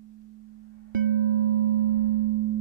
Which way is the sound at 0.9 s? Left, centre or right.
Right.